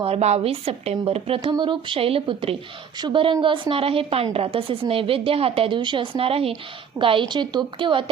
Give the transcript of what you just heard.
22 September, प्रथम रूप शैलपुत्री, शुभ रंग असणार आहे पांढरा. तसेच नैवेद्य हा त्या दिवशी असणार आहे गाईचे तूप किंवा.